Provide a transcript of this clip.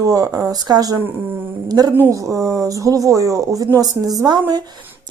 Скажімо, нирнув з головою у відносини з вами.